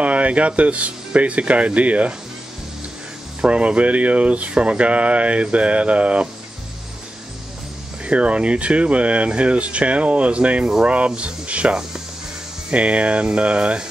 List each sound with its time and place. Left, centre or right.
0.0 s speech: right
3.4 s speech: right
8.0 s speech: right
12.7 s speech: right